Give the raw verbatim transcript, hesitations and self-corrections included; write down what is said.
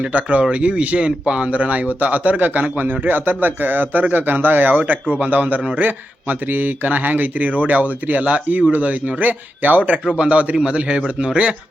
Tractor ಒಳಗೆ ವಿಷಯ ಏನಪ್ಪಾ ಅಂದ್ರೆ, ನಾ ಇವತ್ತು ಅಥರ್ಗಾ ಕನಕ್ ಬಂದೆ ನೋಡ್ರಿ. ಅಥರ್ದ ಅಥರ್ಗಾ ಕನದಾಗ ಯಾವ ಟ್ರ್ಯಾಕ್ಟರ್ ಬಂದಾವ ಅಂದ್ರೆ ನೋಡ್ರಿ. ಮತ್ತು ರೀ ಕನ ಹೆಂಗೆ ಐತ್ರಿ, ರೋಡ್ ಯಾವ್ದು ಐತ್ರಿ, ಎಲ್ಲ ಈ ವಿಡಿಯೋದಾಗ ಐತಿ ನೋಡ್ರಿ. ಯಾವ ಟ್ರ್ಯಾಕ್ಟರ್ ಬಂದಾವತ್ರಿ ಮೊದಲು ಹೇಳ್ಬಿಡ್ತೀನಿ ನೋಡ್ರಿ.